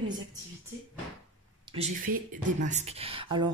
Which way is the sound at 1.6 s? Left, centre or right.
Centre.